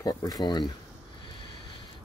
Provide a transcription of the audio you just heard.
Pot refine.